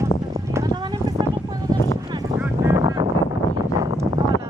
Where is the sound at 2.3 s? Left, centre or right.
Centre.